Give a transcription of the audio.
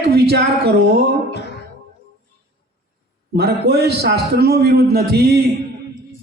વિચાર કરો, મારે કોઈ શાસ્ત્રનો વિરોધ નથી.